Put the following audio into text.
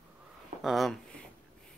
А.